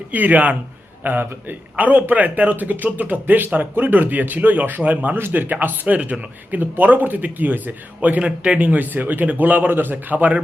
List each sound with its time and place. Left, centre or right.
0.1 s speech: right
5.1 s speech: right